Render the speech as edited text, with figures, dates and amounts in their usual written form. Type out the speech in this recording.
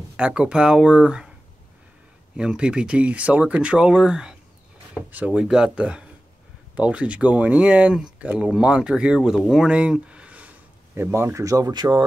ACOPOWER MPPT solar controller. So we've got the voltage going in, got a little monitor here with a warning. It monitors overcharge.